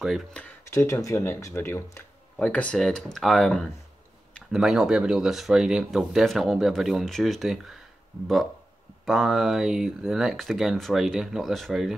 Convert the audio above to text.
Stay tuned for your next video. Like I said, there might not be a video this Friday. There definitely won't be a video on Tuesday, but by the next again Friday, not this Friday.